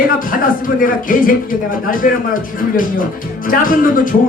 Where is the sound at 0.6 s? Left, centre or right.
Left.